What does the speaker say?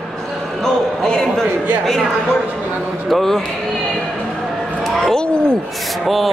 No, Aiden does it. Yeah, Aiden records. Go, go. Oh, oh.